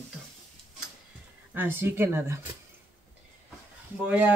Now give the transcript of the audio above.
Así que nada. Voy a